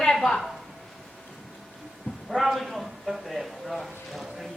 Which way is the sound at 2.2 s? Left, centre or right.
Centre.